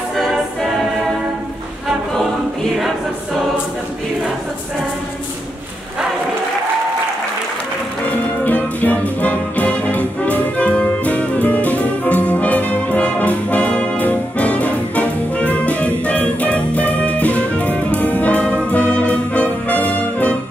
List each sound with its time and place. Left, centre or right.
0.3 s music: centre
8.5 s music: left